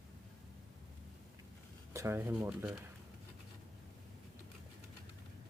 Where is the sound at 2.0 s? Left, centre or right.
Centre.